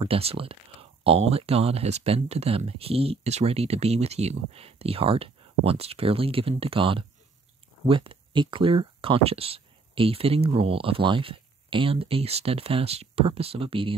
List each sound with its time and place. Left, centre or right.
0.0 s speech: centre